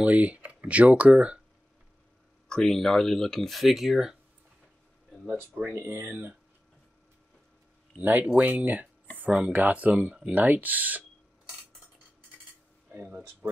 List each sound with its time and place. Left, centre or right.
0.0 s speech: centre
2.5 s speech: centre
5.6 s speech: right
8.0 s speech: right